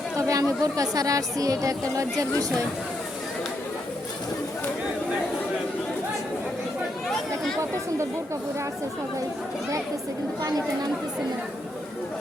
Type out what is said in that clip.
তবে আমি বোরকা ছাড়া আসছি, এটা একটা লজ্জার বিষয়। দেখেন কত সুন্দর বোরকা পরে আসছে সবাই, দেখতেছে কিন্তু পানিতে নামতেছে না।